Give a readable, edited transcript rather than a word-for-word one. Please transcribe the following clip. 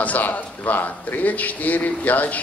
Назад. 2, 3, 4, 5.